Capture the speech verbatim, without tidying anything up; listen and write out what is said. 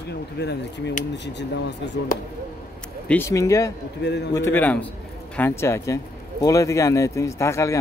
O'tib beramiz. ikki ming o'n uchinchi yil Damasga zo'rni. Besh mingga o'tib beradigan o'tib beramiz. Qancha aka? Bo'ladiganini aytingiz, taqalgan.